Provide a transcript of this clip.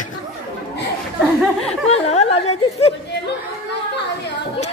Lỡ là chứ.